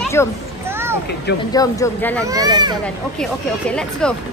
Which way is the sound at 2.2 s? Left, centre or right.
Centre.